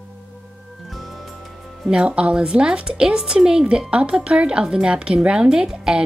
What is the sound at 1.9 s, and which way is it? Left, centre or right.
A woman's voice, right.